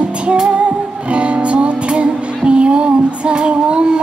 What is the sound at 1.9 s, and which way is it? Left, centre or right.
Female singing, right.